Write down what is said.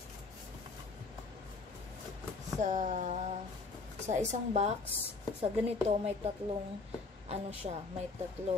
Sa isang box, sa ganito may tatlong ano siya, may tatlong.